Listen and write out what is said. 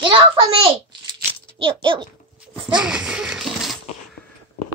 Get off of me! You. Stop.